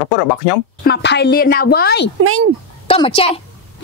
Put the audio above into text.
ប្រពន្ធរបស់ខ្ញុំ 20លានណាវើយមីងក៏មកចេះ។